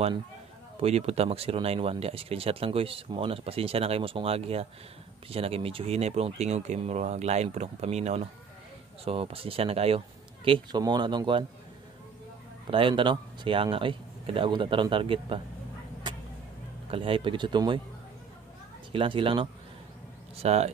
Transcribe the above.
Pwede po ta mag 091 di screenshot lang guys. So, mao na, pasensya na kayo mo sa kung agi ha. Pasensya na kay medyo hinay po ang tingog kay murag lain po akong paminaw, no. So pasensya na kayo. Okay, so mao na tong kuan. Padayon ta, no. Sayanga oy. Kada agong tataron target pa. Kalihay pa gyud sa tumoy. Sige lang, sige lang, no. Sa.